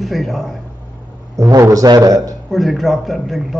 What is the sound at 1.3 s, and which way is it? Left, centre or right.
A man's voice, right.